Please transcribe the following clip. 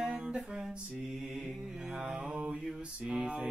Seeing how you see.